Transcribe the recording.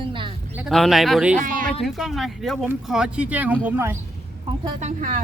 นะแล้วก็ เอาไหนบุรี ไปถือกล้องหน่อย เดี๋ยวผมขอชี้แจงของผมหน่อย ของเธอตั้งหาก